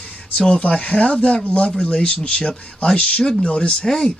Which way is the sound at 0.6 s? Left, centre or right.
Left.